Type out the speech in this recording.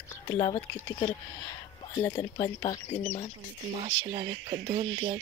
تلاوت کیتی کرو۔ اللہ تہانوں پنج پاک دی نماز۔ ماشاءاللہ ویکھو دھند۔